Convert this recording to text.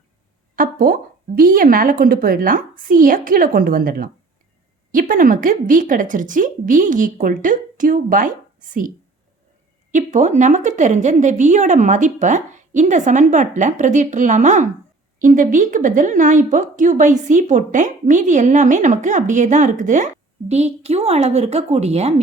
அப்போது வியை மேலே கொண்டு போயிடலாம், சியை கீழே கொண்டு வந்துடலாம். இப்போ நமக்கு வி கிடச்சிருச்சு. V equal to Q by C. இப்போ நமக்கு தெரிஞ்ச இந்த வியோட மதிப்பை இந்த சமன்பாட்டில் பிரதியிட்டுடலாமா? இந்த விக்கு பதில் நான் இப்போ Q by C போட்டேன். மீதி எல்லாமே நமக்கு அப்படியே தான் இருக்குது. dQ அளவு இருக்கக்கூடிய.